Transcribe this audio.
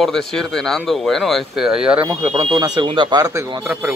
Por decirte, Nando, bueno, ahí haremos de pronto una segunda parte con otras preguntas.